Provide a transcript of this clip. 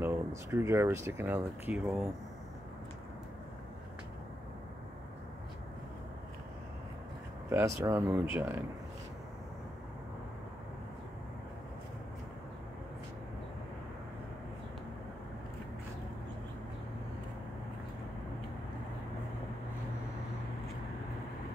The screwdriver sticking out of the keyhole. Faster on moonshine.